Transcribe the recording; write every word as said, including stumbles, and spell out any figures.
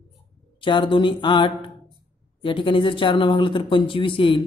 चार दोन्ही आठ, या ठिकाणी जर चारनं भागलं तर पंचवीस येईल.